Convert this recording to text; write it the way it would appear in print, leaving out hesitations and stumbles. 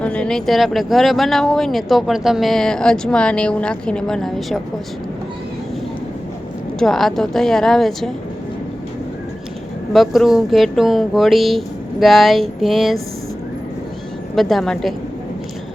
અને નહીંતર આપણે ઘરે બનાવવું હોય ને તો પણ તમે અજમા ને એવું નાખીને બનાવી શકો છો. જો આ તો તૈયાર આવે છે. બકરું, ઘેટું, ઘોડી, ગાય, ભેંસ બધા માટે.